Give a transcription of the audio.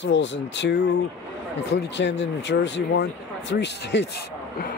Festivals in two, including Camden, New Jersey, one, three states.